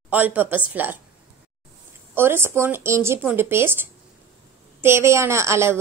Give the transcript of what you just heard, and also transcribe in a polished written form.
All purpose flower, ஒரு spoon இஞ்சி பூண்டு பேஸ்ட், தேவையான அளவு.